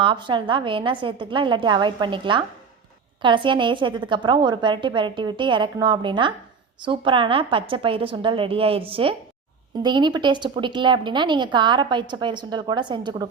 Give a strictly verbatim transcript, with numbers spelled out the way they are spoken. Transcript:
Optional தான், வேணால் சேர்த்துக்கலாம், இல்லாட்டி அவாய்ட் பண்ணிக்கலாம். கடைசியாக நெய் சேர்த்ததுக்கப்புறம் ஒரு பெரட்டி பெரட்டி விட்டு இறக்கணும் அப்படின்னா சூப்பரான பச்சை பயிறு சுண்டல் ரெடி ஆயிடுச்சு. இந்த இனிப்பு டேஸ்ட்டு பிடிக்கல அப்படின்னா நீங்கள் கார பச்சை பயிறு சுண்டல் கூட செஞ்சு கொடுக்கலாம்.